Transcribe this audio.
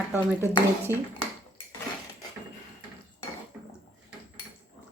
Tomato দিয়েছি।